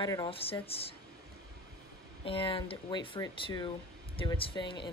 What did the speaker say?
Added offsets and wait for it to do its thing.